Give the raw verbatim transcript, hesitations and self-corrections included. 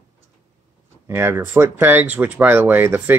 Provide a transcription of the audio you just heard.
You have your foot pegs, which, by the way, the figure